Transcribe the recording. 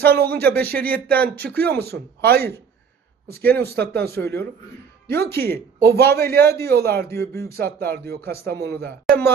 İnsan olunca beşeriyetten çıkıyor musun? Hayır. Gene ustaddan söylüyorum. Diyor ki o Vavelya diyorlar diyor büyük zatlar diyor Kastamonu'da.